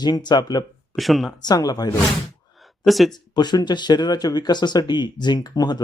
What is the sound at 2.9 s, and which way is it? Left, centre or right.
Speech, centre.